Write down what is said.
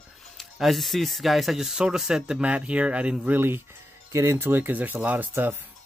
As you see, guys, I just sort of set the mat here. I didn't really get into it because there's a lot of stuff.